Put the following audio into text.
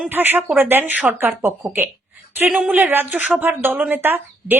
কোণঠাসা করে দেন সরকার পক্ষকে। তৃণমূলের রাজ্যসভার দলনেতা।